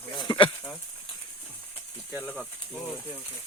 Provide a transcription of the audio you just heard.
ปิดแก๊สแล้วก็ทิ้งเลย